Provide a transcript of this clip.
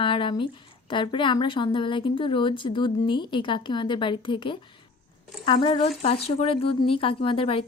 আর আমি। তারপরে আমরা সন্ধ্যাবেলায় কিন্তু রোজ দুধ নিই এই কাকিমাদের বাড়ি থেকে। আমরা রোজ 500 করে দুধ নিই কাকিমাদের বাড়ি।